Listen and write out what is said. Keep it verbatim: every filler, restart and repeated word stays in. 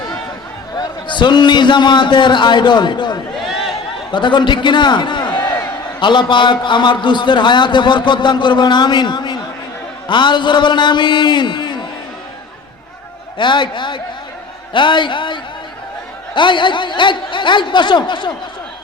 সুন্নি জামাতের আইডল। কথা কোন ঠিক কিনা? আল্লাহ পাক আমার দুস্তের হায়াতে বরকত দান করবেন, আমিন। আর জোরে বলেন আমিন। এই এই এই এই এই এই বসো।